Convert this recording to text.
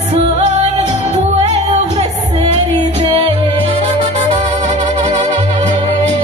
Puedo ofrecerte.